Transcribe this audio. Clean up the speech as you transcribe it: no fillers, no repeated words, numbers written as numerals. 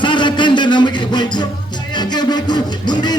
ಸಾರ ಕಂಡ ನಮಗೆ ಬೈಕು ಯಾಕೆ ಬೇಕು ಮುಂದಿನ.